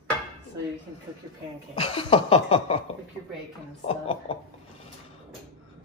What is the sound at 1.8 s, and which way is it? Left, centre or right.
Chuckle, centre.